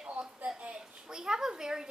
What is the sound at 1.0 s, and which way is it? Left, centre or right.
Speech, centre.